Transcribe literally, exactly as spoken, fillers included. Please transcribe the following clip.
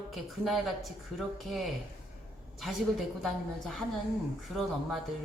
그날같이 그렇게 자식을 데리고 다니면서 하는 그런 엄마들.